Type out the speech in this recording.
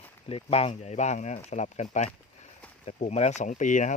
เล็กบ้างใหญ่บ้างนะสลับกันไป แต่ปลูกมาแล้ว2 ปีนะฮะ